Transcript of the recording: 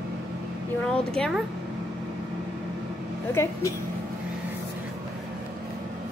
You want to hold the camera? Okay.